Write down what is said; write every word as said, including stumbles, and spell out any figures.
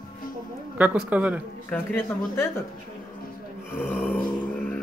Как вы сказали? Конкретно вот этот?